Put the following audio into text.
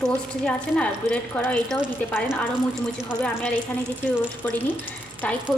Toast যে আছে না গ্রেট করা, এটাও দিতে পারেন, আরও মুচমুচে হবে। আমি আর এখানে কিছু রোস্ট করিনি, তাই খুব।